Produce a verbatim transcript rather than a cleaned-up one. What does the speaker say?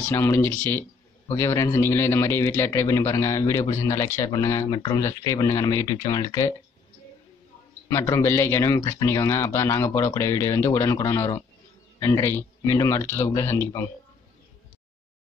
முடிஞ்சிருச்சு. Okay friends, நீங்களும் இந்த மாதிரி வீட்டில் ட்ரை பண்ணி பாருங்கள். வீடியோ பிடிச்சிருந்தா லைக் ஷேர் பண்ணுங்கள் மற்றும் சப்ஸ்கிரைப் பண்ணுங்கள் நம்ம யூடியூப் சேனலுக்கு. மற்றும் பெல் ஐக்கானும் ப்ரெஸ் பண்ணிக்கோங்க. அப்போ தான் நாங்கள் போடக்கூடிய வீடியோ வந்து உடனுக்குடன் வரும். நன்றி. மீண்டும் அடுத்த தொகுப்பில் சந்திப்போம்.